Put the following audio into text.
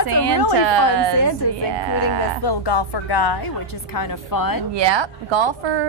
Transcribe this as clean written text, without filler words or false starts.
Really fun Santas, including this little golfer guy, which is kind of fun. Yep, golfer.